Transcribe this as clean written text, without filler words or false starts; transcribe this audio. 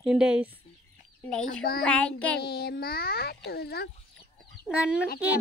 ଇଣ୍ଡେଇସ୍।